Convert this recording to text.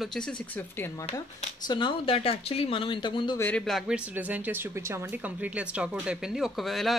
వచ్చేసి 650 అనమాట. So now that actually మనం ఇంతకుముందు వేరే black beads design చేసి చూపించామండి, కంప్లీట్లీ అది స్టాక్ అవుట్ అయిపోయింది. ఒకవేళ.